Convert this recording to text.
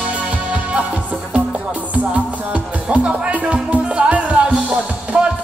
สนุกตอนจังหวัดสามชาติเลย พบกับไอ้หนุ่มมือซ้ายรายมังกร